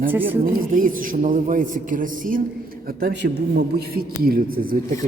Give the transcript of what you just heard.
Це сюди. Мені здається, що наливається керосин, а там ще був, мабуть, фітіль. Оце, таке.